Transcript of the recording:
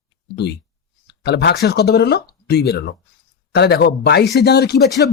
2। তাহলে ভাগশেষ কত বেরোলো? 2 বেরোলো। তাহলে দেখো 22শে জানুয়ারি কি বার ছিল?